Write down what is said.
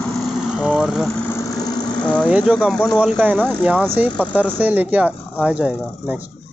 और ये जो कंपाउंड वॉल का है ना, यहाँ से पत्थर से लेके आ जाएगा नेक्स्ट।